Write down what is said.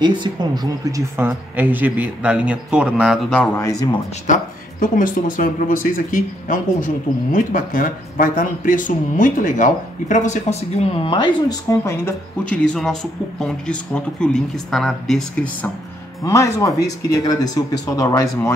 Esse conjunto de fan RGB da linha Tornado da RiseMod, tá? Então, como eu estou mostrando para vocês aqui, é um conjunto muito bacana, vai estar num preço muito legal e para você conseguir mais um desconto ainda, utilize o nosso cupom de desconto que o link está na descrição. Mais uma vez, queria agradecer o pessoal da RiseMod.